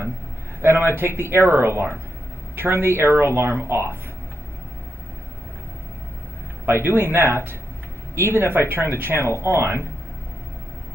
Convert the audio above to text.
And I'm going to take the error alarm. Turn the error alarm off. By doing that, even if I turn the channel on,